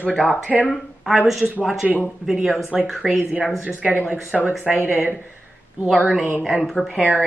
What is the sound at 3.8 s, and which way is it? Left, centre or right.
Speech, right.